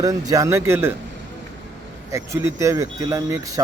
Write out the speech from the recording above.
ज्यानं केलं ॲक्च्युली त्या व्यक्तीला मी एक.